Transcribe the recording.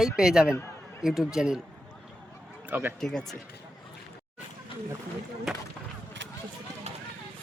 পেয়ে যাবেন YouTube channel. ওকে। ঠিক আছে।